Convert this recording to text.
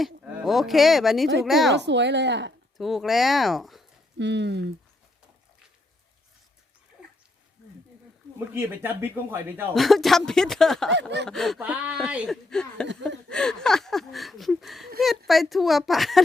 โอเคแบบนี้ถูกแล้ว เฮ้ยสวยเลยอ่ะ ถูกแล้ว อืม เมื่อกี้ไปจับบิดของข่อยไปเจ้า จำผิดเถอะ ไป เฮ็ดไปทั่วป่า